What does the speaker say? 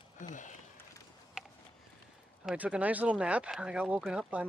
I took a nice little nap. I got woken up by